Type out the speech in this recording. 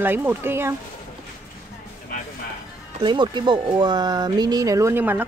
Lấy một cái bộ mini này luôn, nhưng mà nó.